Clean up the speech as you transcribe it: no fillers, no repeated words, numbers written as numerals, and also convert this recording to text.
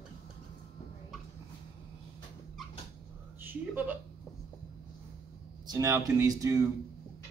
So now can these do